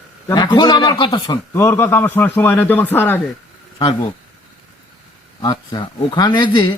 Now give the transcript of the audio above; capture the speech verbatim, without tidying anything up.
এখন আমার কথা শোন। তোর কথা আমার শোনার সময় নাই, তুই আমাকে ছাড় আগে। ছাড়বো। আচ্ছা, ওখানে যে।